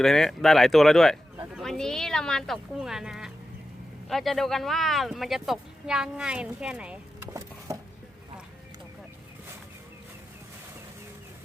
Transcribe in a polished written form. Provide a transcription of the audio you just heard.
เลยเนี่ยได้หลายตัวแล้วด้วย วันนี้เรามาตกกุ้งกันนะฮะ เราจะดูกันว่ามันจะตกยากง่ายกันแค่ไหน อ่ะตกเถอะ